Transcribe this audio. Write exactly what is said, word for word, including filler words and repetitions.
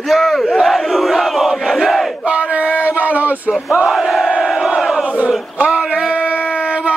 Et nous l'avons gagné. Allez Valence! Allez Valence! Allez.